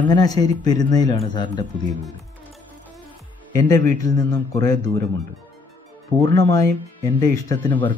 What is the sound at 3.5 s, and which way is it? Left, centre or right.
Speech, centre.